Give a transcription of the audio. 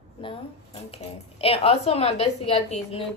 No? Okay. And also my bestie got these new